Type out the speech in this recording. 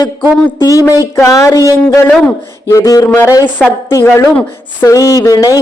இருக்கும் தீமை காரியங்களும் எதிர்மறை சக்திகளும் செய்வினை.